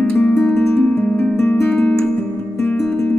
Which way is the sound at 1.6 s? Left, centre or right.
Left.